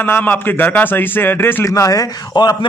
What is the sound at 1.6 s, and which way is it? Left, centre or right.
Speech, left.